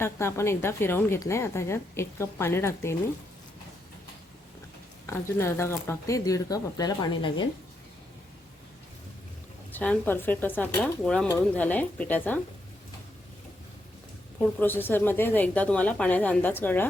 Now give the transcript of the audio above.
टाकता आपण एकदा फिरवून घेतलं आहे. आता ह्याच्यात 1 कप पाणी टाकते मी, अजून अर्धा कप टाकते, 1.5 कप आपल्याला पाणी लागेल. छान परफेक्ट असा आपला गोळा मळून झाला आहे पिठाचा. फूड प्रोसेसरमध्ये एकदा तुम्हाला पाण्याचा अंदाज कळला.